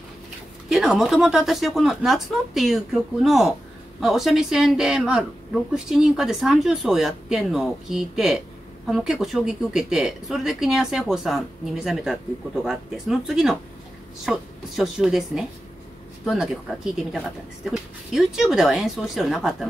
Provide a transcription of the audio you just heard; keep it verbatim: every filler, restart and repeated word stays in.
っていうのがもともと私はこの夏のっていう曲の、まあ、お三味線で、まあ、ろく、しちにんかでさんじゅう奏やってんのを聞いて、あの結構衝撃を受けて、それで国屋製法さんに目覚めたっていうことがあって、その次の初、初週ですね。どんな曲か聞いてみたかったんです。で、これ YouTube では演奏してるのなかったの。